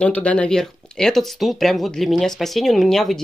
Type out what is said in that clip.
Он туда наверх. Этот стул прям вот для меня спасение. Он меня